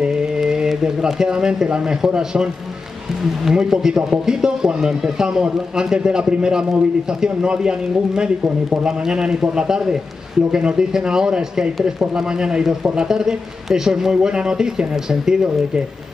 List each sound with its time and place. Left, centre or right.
0.0 s mantra: right
0.4 s a man's voice: centre